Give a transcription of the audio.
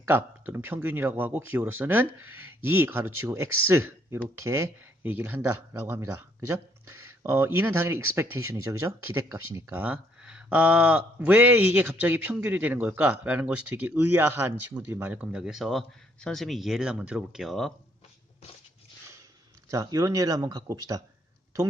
값 또는 평균이라고 하고 기호로서는 E 괄호치고 X 이렇게 얘기를 한다라고 합니다. 그죠? E는 당연히 expectation이죠. 그죠? 기대값이니까. 아, 왜 이게 갑자기 평균이 되는 걸까? 라는 것이 되게 의아한 친구들이 많을 겁니다. 그래서 선생님이 예를 한번 들어볼게요. 자, 이런 예를 한번 갖고 옵시다.